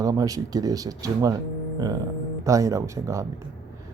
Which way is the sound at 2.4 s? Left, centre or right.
Centre.